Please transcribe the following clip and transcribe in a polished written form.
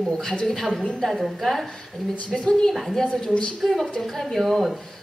뭐 가족이 다 모인다던가 아니면 집에 손님이 많이 와서 좀 시끌벅적하면.